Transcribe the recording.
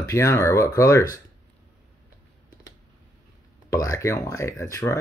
The piano are what colors? Black and white, that's right.